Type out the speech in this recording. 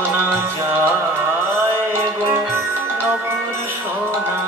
যায় গো, নপুর শোনা।